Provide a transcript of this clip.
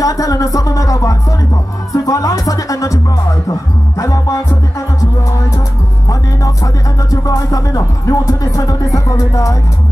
Telling you something mega vibe, turn it up. Silver lights are the energy bright. Tell a man to the energy right. Money enough for the energy right. I mean, new to this, I do this every night.